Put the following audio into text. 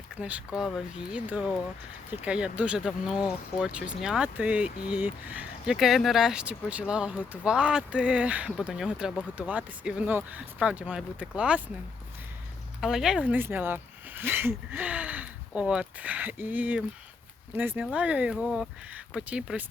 Книжкове відео, яке я дуже давно хочу зняти і яке я нарешті почала готувати, бо до нього треба готуватись, і воно справді має бути класним. Але я його не зняла. От. І не зняла я його по тій простій.